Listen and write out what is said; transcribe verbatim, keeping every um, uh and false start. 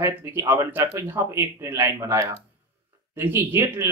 है। तो देखिए आवरली चार्ट पर यहाँ पर एक ट्रेंड लाइन बनाया। देखिए ये ट्रेंड।